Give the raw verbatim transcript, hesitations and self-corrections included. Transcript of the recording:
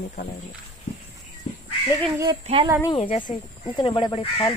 निकल आएंगे। लेकिन ये फैला नहीं है, जैसे इतने बड़े बड़े फैल।